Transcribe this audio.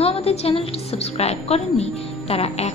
আমাদের চ্যানেলটি সাবস্ক্রাইব করেননি তারা।